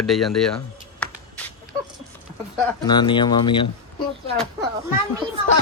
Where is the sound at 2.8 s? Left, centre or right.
Centre.